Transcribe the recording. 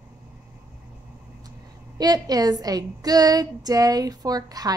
It is a good day for